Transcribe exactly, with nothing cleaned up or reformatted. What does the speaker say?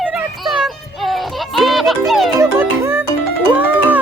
Kaydıraktan. Zeynep de gidiyor bakın. Wow.